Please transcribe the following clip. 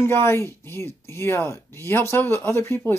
Guy, he helps other people.